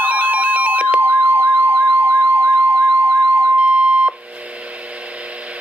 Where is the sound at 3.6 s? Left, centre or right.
Right.